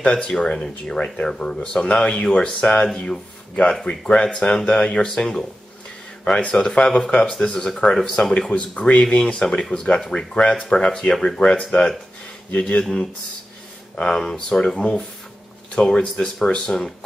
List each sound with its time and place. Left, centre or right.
0.0 s speech: left
4.1 s speech: centre
13.9 s speech: centre